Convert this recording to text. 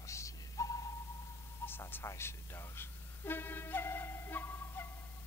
Shit. It's that tight shit, dog.